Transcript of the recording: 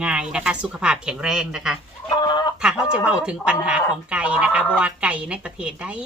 ง่ายนะคะ สุขภาพแข็งแรงนะคะ ถ้าเฮาจะเว้าถึงปัญหาของไก่นะคะ บ่ว่าไก่ในประเทศใด